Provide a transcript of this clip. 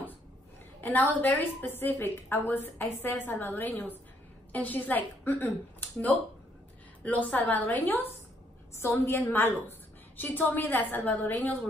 And I was very specific. I said Salvadoreños. And she's like, "Mm-mm, nope. Los salvadoreños son bien malos." She told me that Salvadoreños were